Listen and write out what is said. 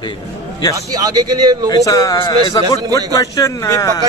Yes. ताकि आगे के लिए लोगों को It's a good question.